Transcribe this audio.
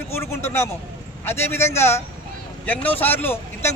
కోరుకుంటున్నాము. అదేవిధంగా ఎన్నోసార్లు ఇంతకు